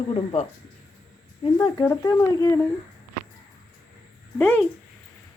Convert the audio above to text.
കുടുംബം. എന്താ കിടത്തേ നോക്കിയാണ്? ഡേയ്.